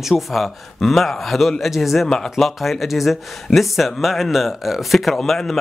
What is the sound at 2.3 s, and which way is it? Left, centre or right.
Speech, centre.